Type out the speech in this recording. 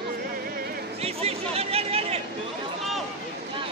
Sí, sí, sí, dale, dale, dale.